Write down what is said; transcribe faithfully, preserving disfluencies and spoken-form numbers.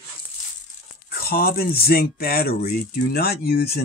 Carbon zinc battery. Do not use in